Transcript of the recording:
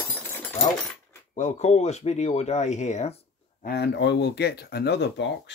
Well, we'll call this video a day here, and I will get another box.